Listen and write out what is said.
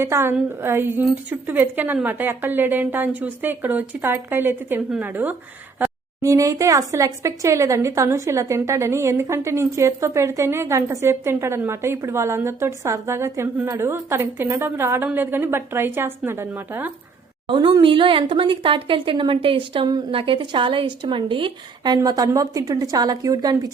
అయితే ఇంటి చుట్టూ వెతికాను అనమాట, ఎక్కడ లేడేంటా అని చూస్తే ఇక్కడ వచ్చి తాటికాయలు అయితే తింటున్నాడు. నేనైతే అస్సలు ఎక్స్పెక్ట్ చేయలేదండి తనుష్ ఇలా తింటాడని. ఎందుకంటే నేను చేతితో పెడితేనే గంట సేపు తింటాడనమాట. ఇప్పుడు వాళ్ళందరితో సరదాగా తింటున్నాడు. తనకి తినడం రావడం లేదు కానీ బట్ ట్రై చేస్తున్నాడు అనమాట. అవును, మీలో ఎంతమందికి తాటికాయలు తినడం అంటే ఇష్టం? నాకైతే చాలా ఇష్టం అండి. అండ్ మా తనుబాబు తింటుంటే చాలా క్యూట్గా అనిపించింది.